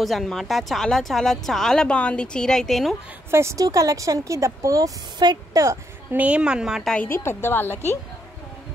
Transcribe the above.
అనమాట. చాలా చాలా చాలా బాగుంది చీర అయితేను. ఫెస్టివ్ కలెక్షన్కి the perfect name అనమాట ఇది పెద్దవాళ్ళకి.